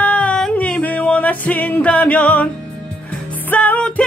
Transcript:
하나님을 원하신다면.